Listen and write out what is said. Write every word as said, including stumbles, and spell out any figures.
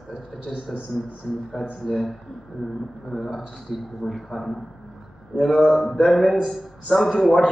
Acestea sunt semnificațiile uh, acestui cuvânt, karma. You know, that means something what.